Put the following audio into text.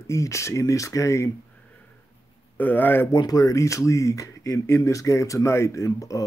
Each in this game. I had one player in each league in this game tonight, in